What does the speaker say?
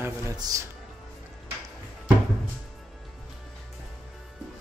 Cabinets.